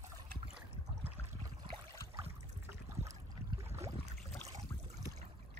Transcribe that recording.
(no speech)